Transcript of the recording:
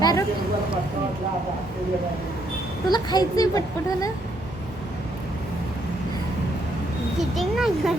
तुला खायचंय पटपट, हो ना? चिटिंग नाही.